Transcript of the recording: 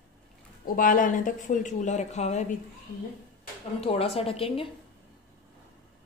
उबाल आने तक फुल चूल्हा रखा हुआ है अभी हमने। हम थोड़ा सा ढकेंगे।